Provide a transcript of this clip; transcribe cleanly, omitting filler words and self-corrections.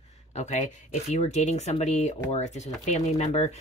Okay, if you were dating somebody or if this was a family member,